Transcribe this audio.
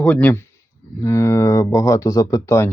Сьогодні багато запитань.